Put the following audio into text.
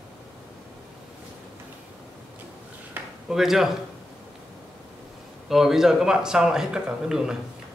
Ok chưa? Rồi bây giờ các bạn sao lại hết tất cả các đường này.